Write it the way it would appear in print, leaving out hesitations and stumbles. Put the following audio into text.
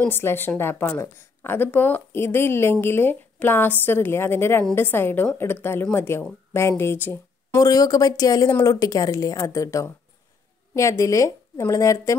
Insulation ടാപ്പാണ്. അതിപ്പോൾ ഇതില്ലെങ്കിൽ plaster ഇല്ലേ, അതിന്റെ രണ്ട് സൈഡും എടുത്താലും മതിയാവും. ബാൻഡേജ് മുറിവൊക്കെ പറ്റിയാൽ നമ്മൾ ഒട്ടിക്കാറില്ലേ അത് കേട്ടോ. ഇനി അതിൽ നമ്മൾ നേരത്തെ